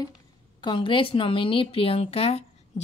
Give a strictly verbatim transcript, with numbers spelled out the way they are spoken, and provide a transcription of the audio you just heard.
Congress nominee Priyanka.